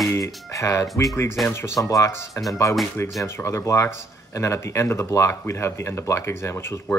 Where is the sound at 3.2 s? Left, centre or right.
Left.